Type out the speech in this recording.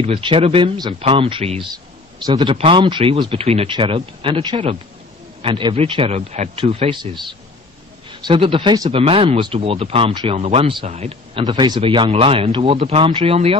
With cherubims and palm trees, so that a palm tree was between a cherub and a cherub, and every cherub had two faces. So that the face of a man was toward the palm tree on the one side, and the face of a young lion toward the palm tree on the